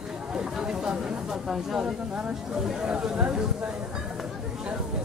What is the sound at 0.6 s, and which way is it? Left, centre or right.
Chatter, centre.